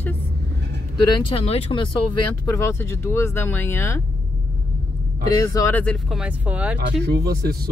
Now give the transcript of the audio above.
Durante a noite começou o vento por volta de 2 da manhã. 3 horas ele ficou mais forte. A chuva cessou.